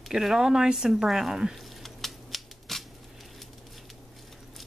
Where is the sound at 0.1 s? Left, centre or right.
Centre.